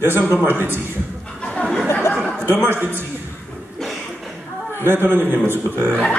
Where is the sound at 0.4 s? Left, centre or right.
Right.